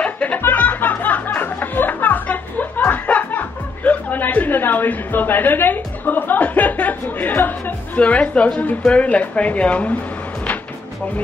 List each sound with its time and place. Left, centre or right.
0.0 s music: centre
8.8 s speech: centre